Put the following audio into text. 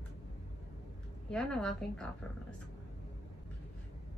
Yan ang aking copper mask.